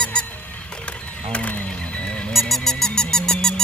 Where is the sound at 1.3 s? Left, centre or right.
Left.